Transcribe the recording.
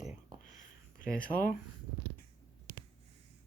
돼요. 그래서.